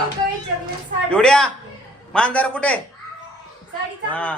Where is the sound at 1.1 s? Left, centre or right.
Centre.